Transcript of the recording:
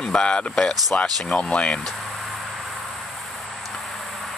Bad about slashing on land.